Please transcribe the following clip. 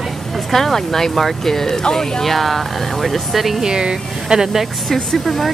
It's kind of like night market thing. Oh, yeah. And then we're just sitting here, and then next to supermarket.